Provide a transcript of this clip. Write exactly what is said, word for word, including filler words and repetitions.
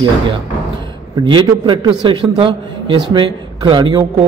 किया गया। ये जो प्रैक्टिस सेशन था, इसमें खिलाड़ियों को।